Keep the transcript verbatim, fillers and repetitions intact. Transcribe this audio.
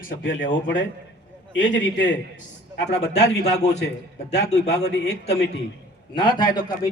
સભ્ય લેવો પડે. એ જ રીતે આપણા બધા જ વિભાગો છે, બધા જ વિભાગોની એક કમિટી ન થાય તો કમિટી.